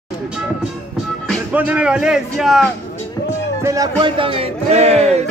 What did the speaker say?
Respóndeme Valencia. Se la cuentan en 3.